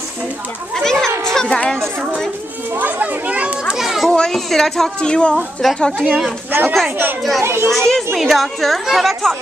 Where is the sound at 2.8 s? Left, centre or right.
Right.